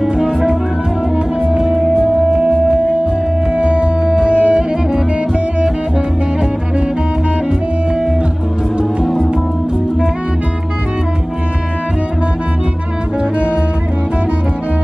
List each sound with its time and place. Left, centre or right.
0.0 s music: centre
2.3 s music: right
3.5 s music: right